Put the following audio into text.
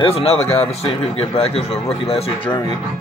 There's another guy I've been seeing people get back. This was a rookie last year, Jeremy.